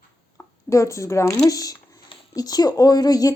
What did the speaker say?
400 grammış. 2 euro.